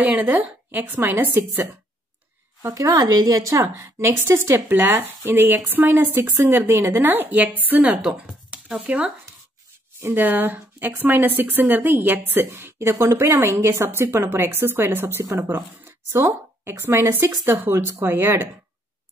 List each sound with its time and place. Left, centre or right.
0.0 s speech: right
2.6 s speech: right
4.2 s a woman's voice: right; by 8.8 s centre
8.8 s speech: centre
10.1 s a woman's voice: right